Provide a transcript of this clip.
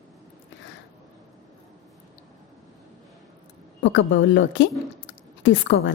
ఒక బౌల్లోకి తీసుకోవాలి.